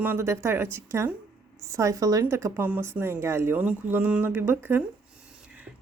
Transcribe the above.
Zamanda defter açıkken sayfaların da kapanmasını engelliyor. Onun kullanımına bir bakın.